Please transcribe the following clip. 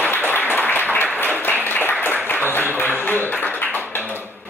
Спасибо большое.